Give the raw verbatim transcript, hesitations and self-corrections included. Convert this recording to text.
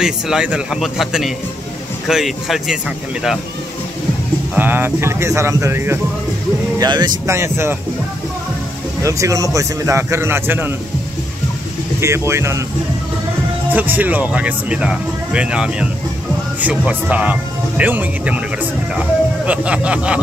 이 슬라이드를 한번 탔더니 거의 탈진 상태입니다. 아, 필리핀 사람들 이거 야외 식당에서 음식을 먹고 있습니다. 그러나 저는 뒤에 보이는 특실로 가겠습니다. 왜냐하면 슈퍼스타 레옹이기 때문에 그렇습니다.